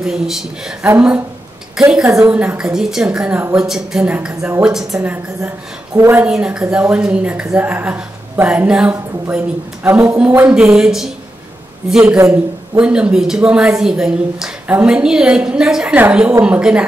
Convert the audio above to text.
Yin shi. Amma kai ka zauna ka je can kana wacce tana kaza, wacce tana kaza, kowa ne yana kaza, wannan yana kaza, a'a, ba naku ba ne. Amma kuma wanda ya ji zai gani, wannan bai ji ba ma zai gani. Amma ni da na ji ana yawan magana.